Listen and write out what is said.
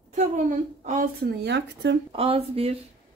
Tavamın altını yaktım. Az bir